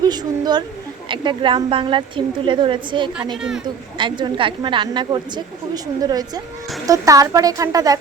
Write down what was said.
খুবই সুন্দর একটা গ্রাম বাংলার থিম তুলে ধরেছে। এখানে কিন্তু একজন কাকিমা রান্না করছে, খুবই সুন্দর হয়েছে। তো তারপরে এখানটা দেখো।